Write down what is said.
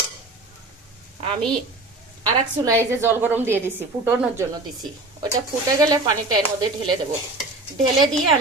আমি আর এক চুলায় যে জল গরম দিয়ে দিছি, ফুটানোর জন্য দিছি। ওইটা ফুটে গেলে পানিটা এর মধ্যে ঢেলে দেবো। ঢেলে দিয়ে।